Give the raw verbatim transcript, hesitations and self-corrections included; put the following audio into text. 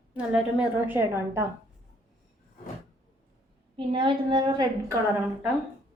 നല്ലൊരു മെറൂൺ ഷെയ്ഡാണ് കേട്ടോ. പിന്നെ വരുന്നത് റെഡ് കളറാണ് കേട്ടോ.